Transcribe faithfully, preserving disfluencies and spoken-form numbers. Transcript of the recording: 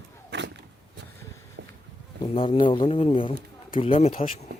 Bunların ne olduğunu bilmiyorum. Gülle mi taş mı?